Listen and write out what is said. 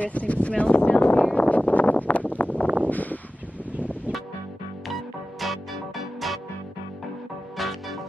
Interesting smells down here.